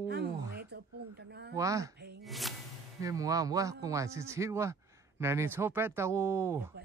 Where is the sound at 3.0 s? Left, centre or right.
Centre.